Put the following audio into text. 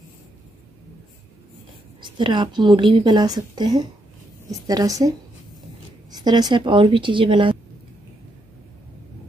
इस तरह आप मूली भी बना सकते हैं। इस तरह से आप और भी चीज़ें बना।